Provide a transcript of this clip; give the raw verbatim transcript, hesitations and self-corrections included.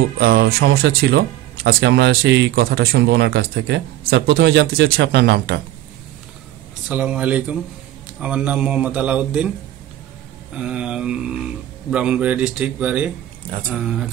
সমস্যা ছিল, আজকে আমরা সেই কথাটা শুনবো ওনার কাছ থেকে। স্যার, প্রথমে জানতে চাচ্ছি আপনার নামটা। আসসালামু আলাইকুম, আমার নাম মোহাম্মদ আলাউদ্দিন, ব্রাহ্মণবাড়িয়া ডিস্ট্রিক্ট বাড়ি। আচ্ছা।